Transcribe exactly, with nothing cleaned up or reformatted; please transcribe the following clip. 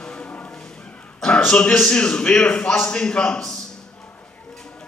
So this is where fasting comes.